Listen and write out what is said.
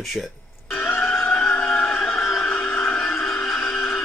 Shit.